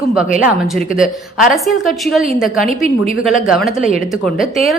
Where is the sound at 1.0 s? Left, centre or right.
Centre.